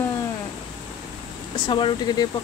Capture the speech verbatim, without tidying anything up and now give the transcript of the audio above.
ସବୁଆଡ଼ୁ ଟିକେ ଟିକେ।